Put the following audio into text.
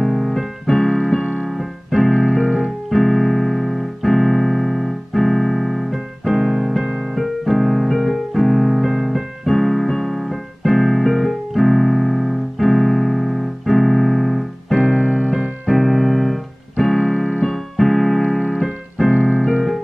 (no speech)